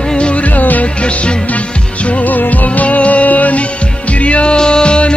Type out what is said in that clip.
کەشم چۆڵەوانی گریانە.